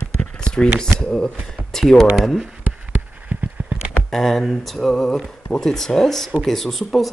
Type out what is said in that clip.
Extremes theorem. And what it says, okay, so suppose